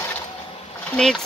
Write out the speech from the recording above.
Needs